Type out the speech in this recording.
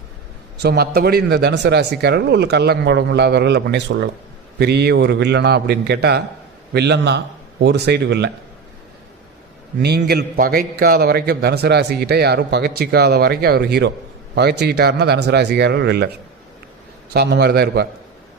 So மற்றபடி இந்த தனுசு ராசிக்காரர்கள் ஒரு கள்ளங்கபடம் இல்லாதவர்கள் அப்படின்னே சொல்லலாம். பெரிய ஒரு வில்லனா அப்படின்னு கேட்டால் வில்லன் தான், ஒரு சைடு வில்லன். நீங்கள் பகைக்காத வரைக்கும், தனுசு ராசிக்கிட்ட யாரும் பகைச்சிக்காத வரைக்கும் அவர் ஹீரோ. பகைச்சிக்கிட்டாருன்னா தனுசு ராசிக்காரர்கள் வில்லர். ஸோ அந்த மாதிரி தான் இருப்பார்.